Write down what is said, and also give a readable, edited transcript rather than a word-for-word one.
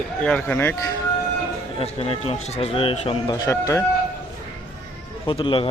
Air connect লঞ্চটা ছাড়বে সন্ধ্যা 7টায় ফতুল্লা।